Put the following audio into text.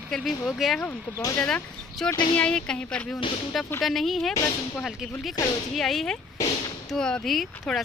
भी हो गया है, उनको बहुत ज़्यादा चोट नहीं आई है, कहीं पर भी उनको टूटा फूटा नहीं है, बस उनको हल्की फुल्की खरोच ही आई है। तो अभी थोड़ा।